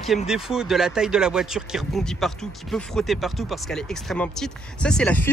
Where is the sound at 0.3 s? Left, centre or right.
Centre.